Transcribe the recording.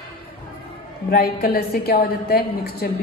Bright colour से क्या हो जाता है, मिक्सचर भी।